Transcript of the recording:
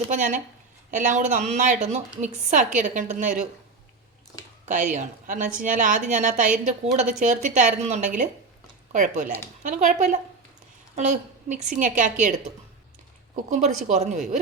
ഇതിപ്പോൾ ഞാൻ എല്ലാം കൂടി നന്നായിട്ടൊന്ന് മിക്സാക്കി എടുക്കേണ്ടുന്ന ഒരു കാര്യമാണ്. കാരണം വെച്ച് കഴിഞ്ഞാൽ ആദ്യം ഞാൻ ആ തൈരിന്റെ കൂടെ അത് ചേർത്തിട്ടായിരുന്നുണ്ടെങ്കിൽ കുഴപ്പമില്ലായിരുന്നു. എന്നാലും കുഴപ്പമില്ല, നമ്മൾ മിക്സിങ്ങൊക്കെ ആക്കിയെടുത്തു. കുക്കുംബർ ഇച്ചിരി കുറഞ്ഞു പോയി. ഒരു